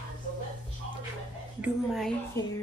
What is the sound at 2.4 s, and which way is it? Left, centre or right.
Speech, centre.